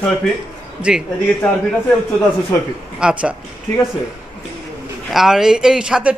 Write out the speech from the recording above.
6 fit. জি। এদিকে 4 fit আছে, উচ্চতা আছে 6 ফিট। আচ্ছা, ঠিক আছে। আর এই সাথে।